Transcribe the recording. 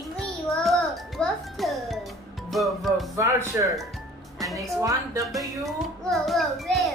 V V Vulture. V V vulture. And next one, W. V V whale.